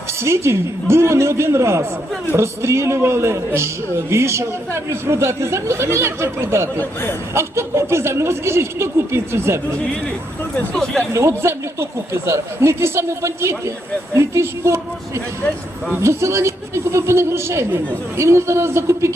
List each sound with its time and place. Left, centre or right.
0.2 s a man's voice: right
11.1 s a man's voice: right